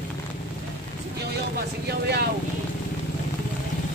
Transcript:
Sige, yaw ba? Sige, yaw.